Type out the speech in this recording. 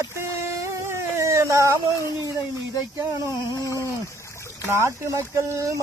நாமும் இதை மிதைக்கணும். நாட்டு மக்கள்.